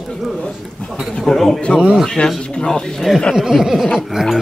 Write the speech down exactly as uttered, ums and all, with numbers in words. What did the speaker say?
Tog känns glas. Nej.